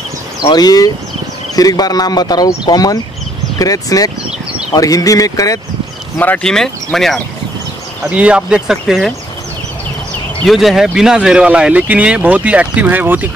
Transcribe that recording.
और ये फिर एक बार नाम बता रहा हूँ, common krait snake, और हिंदी में करेत, मराठी में मनियार। अभी ये आप देख सकते हैं, ये जो है बिना जहर वाला है, लेकिन ये बहुत ही एक्टिव है, बहुत ही।